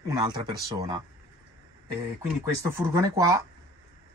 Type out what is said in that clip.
Un'altra persona. E quindi questo furgone qua.